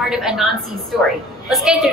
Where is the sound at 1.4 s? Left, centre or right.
Centre.